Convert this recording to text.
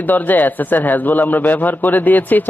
দরজায় এসএস এর হ্যাজবল আমরা ব্যবহার করে দিয়েছি।